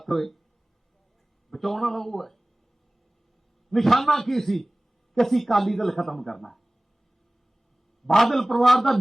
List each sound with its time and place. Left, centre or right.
0.0 s speech: centre
1.5 s a man's voice: centre
3.7 s a man's voice: centre
8.0 s a man's voice: centre